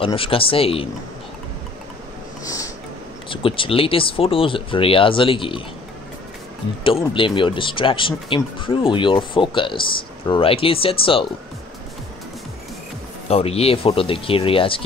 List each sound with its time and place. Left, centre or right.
0.0 s speech: left
2.4 s a sound: centre
3.3 s speech: left
7.2 s speech: left
13.3 s speech: left